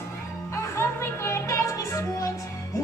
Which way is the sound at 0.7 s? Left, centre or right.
Left.